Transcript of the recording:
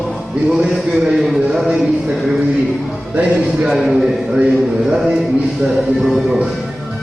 Інгулецької районної ради міста Кривий Ріг та Індустріальної районної ради міста Дніпропетровська.